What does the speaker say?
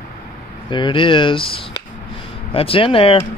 There it is. That's in there.